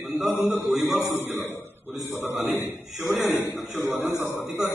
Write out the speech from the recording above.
अंदाधुंद गोळीबार सुरू केला. पोलीस पथकाने शौर्याने नक्षलवाद्यांचा प्रतिकार.